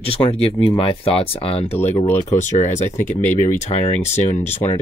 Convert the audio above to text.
Just wanted to give you my thoughts on the LEGO roller coaster, as I think it may be retiring soon, and just wanted to